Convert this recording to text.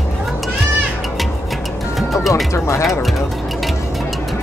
I'm going to turn my hat around.